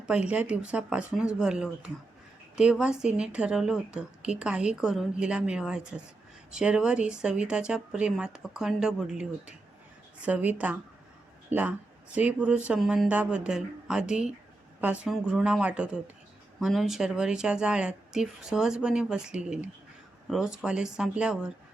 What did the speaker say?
पहिल्या दिवसापासूनच भरलं होतं. तेव्हाच तिने ठरवलं होतं की काही करून हिला मिळवायचंच. शर्वरी सविताच्या प्रेमात अखंड बुडली होती. सविताला स्त्री-पुरुष संबंधाबद्दल आधीपासून घृणा वाटत होती. म्हणून शर्वरीच्या जाळ्यात ती सहजपणे फसली गेली. रोज कॉलेज संपल्यावर.